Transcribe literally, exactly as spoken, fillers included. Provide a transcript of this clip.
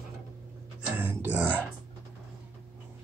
And uh,